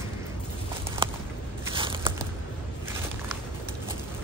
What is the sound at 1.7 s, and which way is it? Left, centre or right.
Biting, centre.